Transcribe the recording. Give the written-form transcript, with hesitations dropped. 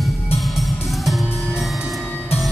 (no speech)